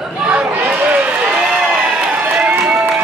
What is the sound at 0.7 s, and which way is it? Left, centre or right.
Run, right.